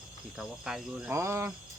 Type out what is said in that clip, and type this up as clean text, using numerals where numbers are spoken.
ที่เสาวกายอยู่นะ อ๋อ